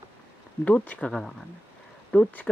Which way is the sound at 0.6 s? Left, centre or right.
Left.